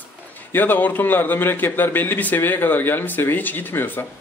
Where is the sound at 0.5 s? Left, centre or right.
Left.